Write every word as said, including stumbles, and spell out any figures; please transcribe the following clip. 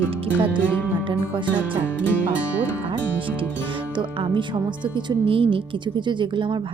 ভেটকি পাতুরি, মাটন কষা, চাটনি, পাঁপড় আর মিষ্টি। তো আমি সমস্ত কিছু নিইনি, কিছু কিছু যেগুলো আমার।